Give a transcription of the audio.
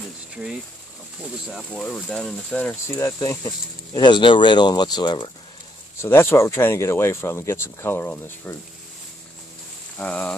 This tree, I'll pull this apple over down in the center. See that thing? It has no red on whatsoever. So that's what we're trying to get away from and get some color on this fruit.